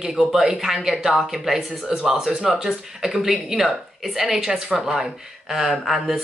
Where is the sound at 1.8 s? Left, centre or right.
Centre.